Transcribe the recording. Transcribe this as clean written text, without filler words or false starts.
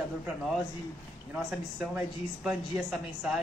Para nós e nossa missão é de expandir essa mensagem.